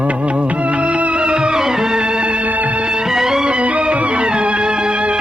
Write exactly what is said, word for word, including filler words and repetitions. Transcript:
(no speech)